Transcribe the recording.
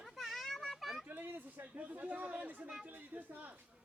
আমি চলে যেতেছি, চলে যেতেছি।